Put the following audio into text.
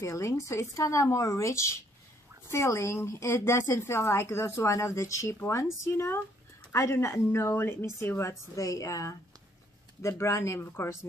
Feeling. So it's kind of more rich feeling. It doesn't feel like those one of the cheap ones, you know. I do not know. Let me see what's the brand name, of course.